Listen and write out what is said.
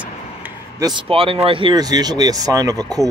This spotting right here is usually a sign of a cool